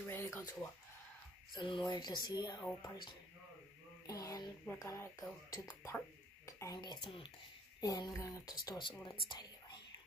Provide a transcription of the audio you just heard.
Ready to go to somewhere to see an old person, and we're gonna go to the park and get some, and we're gonna go to the store. So let's take it right here.